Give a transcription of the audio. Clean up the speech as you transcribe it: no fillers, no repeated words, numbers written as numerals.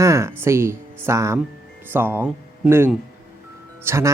5 4 3 2 1 ชนะ